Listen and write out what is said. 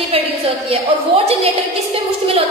Produce होती है। और वो जनरेटर किस पे मुश्तमिल होता?